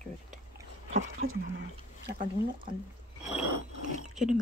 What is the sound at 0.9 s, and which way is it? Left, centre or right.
Speech, right.